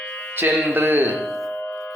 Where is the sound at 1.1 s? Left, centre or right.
Centre.